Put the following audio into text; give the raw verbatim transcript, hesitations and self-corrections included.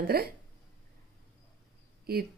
ಅಂದರೆ ಈ.